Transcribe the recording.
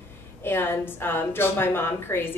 And drove my mom crazy.